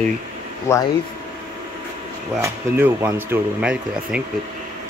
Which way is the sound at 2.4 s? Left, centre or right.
Centre.